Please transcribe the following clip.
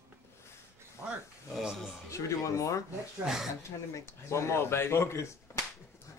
Mark. Should we do one more? Next track. I'm trying to make One more, baby. Focus.